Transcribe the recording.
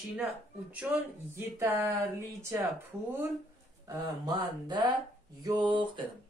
Mashina uchun yetarlicha pul manda yo'q dedim.